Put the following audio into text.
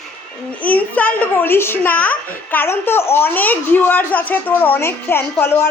Insult বলিস না, কারণ তো অনেক ভিউয়ার্স আছে, তোর অনেক ফ্যান ফলোয়ার।